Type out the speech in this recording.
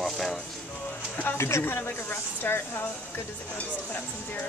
Off balance. Off to kind of like a rough start, how good does it feel just to put up some zeros?